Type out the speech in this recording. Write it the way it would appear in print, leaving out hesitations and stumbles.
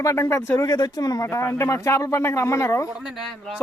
పడ్డానికి పెద్ద చెరువుకి అయితే వచ్చిందనమాట. అంటే మాకు చేపలు పడ్డానికి రమ్మన్నారు.